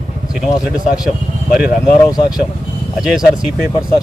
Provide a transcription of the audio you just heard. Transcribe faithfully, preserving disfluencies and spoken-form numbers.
శ్రీనివాసరెడ్డి సాక్ష్యం, మరి రంగారావు సాక్ష్యం, అజయ్ sir CPI party సాక్ష్యం.